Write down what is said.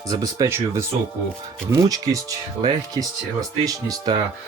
Забезпечує високу гнучкість, легкість, еластичність та